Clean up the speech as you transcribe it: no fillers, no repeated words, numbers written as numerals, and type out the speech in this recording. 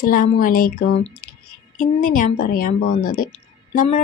അസ്സലാമു അലൈക്കും. ഇന്ന് ഞാൻ പറയാൻ പോകുന്നത് നമ്മൾ.